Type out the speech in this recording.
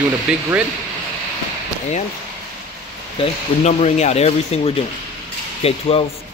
Doing a big grid, and okay, we're numbering out everything we're doing. Okay, 12.